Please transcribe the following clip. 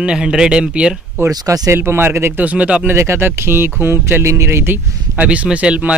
100 ampere. और इसका self मार के देखते हैं, उसमें तो आपने देखा था खी खूं चल ही नहीं रही थी, अब इसमें सेल्फ मार।